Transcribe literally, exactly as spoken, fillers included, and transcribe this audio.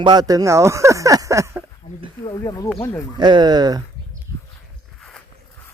บ่าวตึงเอา อันนี้คือเอาเรื่องเอาลูกมันเลย เออ